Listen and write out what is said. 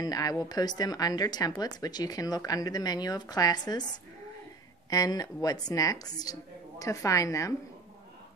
I will post them under templates, which you can look under the menu of classes and what's next to find them.